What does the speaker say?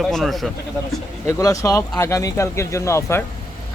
1500। এগুলো সব আগামীকালকের জন্য অফার।